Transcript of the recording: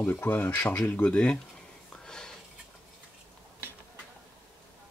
De quoi charger le godet.